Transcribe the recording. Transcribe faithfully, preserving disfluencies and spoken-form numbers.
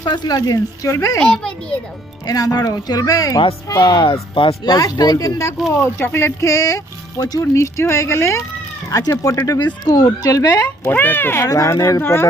পাঁচ লজেন্স চলবে? এবার দিয়ে দাও। এ না ধরো, চলবে? পাঁচ পাঁচ পাঁচ পাঁচ বলতো। লাস্ট আইটেম দেখো, চকলেট খেয়ে প্রচুর মিষ্টি হয়ে গেলে আছে পটেটো বিস্কুট, চলবে? পটেটো। ধরো, ধরো, প্রাণের। ধরো।